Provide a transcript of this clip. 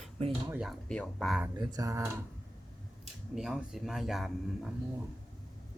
มื้อนี้เราอยากเปรี้ยวปากเด้อจ้า มื้อนี้เราสิมายำมะม่วง